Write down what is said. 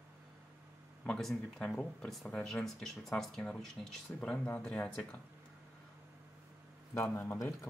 Магазин VIPTime.ru представляет женские швейцарские наручные часы бренда Adriatica. Данная моделька.